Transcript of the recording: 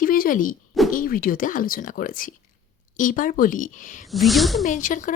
Individually এই ভিডিওতে আলোচনা করেছি। এইবার বলি ভিডিওতে মেনশন করা।